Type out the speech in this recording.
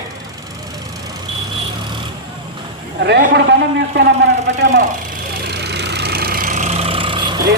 రేపుడు బండను తీసుకున్నాం మనం పెట్టాము. శ్రీ.